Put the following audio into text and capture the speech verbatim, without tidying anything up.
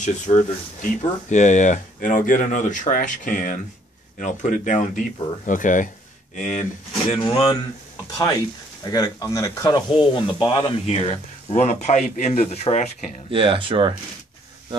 Inches further deeper. Yeah, yeah. And I'll get another trash can and I'll put it down deeper. Okay. And then run a pipe. I gotta, I'm gonna cut a hole in the bottom here, run a pipe into the trash can. Yeah, sure.